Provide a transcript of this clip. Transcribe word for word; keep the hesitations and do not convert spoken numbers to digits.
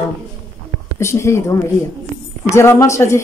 باش نحيدهم عليا. ندير la marche غادي.